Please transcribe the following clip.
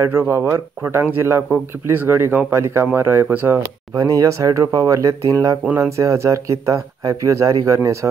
Hydropower Khotang जिल्लाको किप्लिसगढी गाउँपालिकामा रहेको छ भने यस हाइड्रोपावरले 3,79,000 किता आइपिओ जारी गर्नेछ।